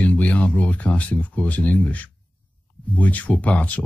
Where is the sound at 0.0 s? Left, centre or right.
Left.